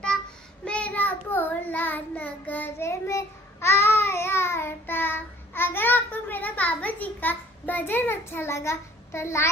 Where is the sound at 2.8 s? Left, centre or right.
Left.